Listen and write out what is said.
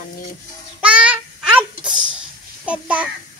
Ni.